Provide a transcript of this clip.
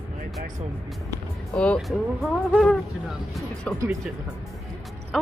Nakita tayo zombie. Oh. Zombie tsunami. Zombie tsunami.